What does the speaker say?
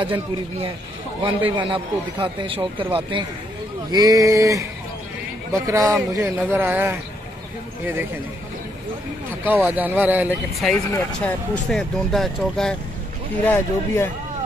राजनपुरी भी हैं। One by one आपको दिखाते हैं, शौक करवाते हैं। ये बकरा मुझे नज़र आया है, ये देखें जी, थका हुआ जानवर है लेकिन साइज़ में अच्छा है। पूछते हैं दोंदा है, चौका है, खीरा है, जो भी है।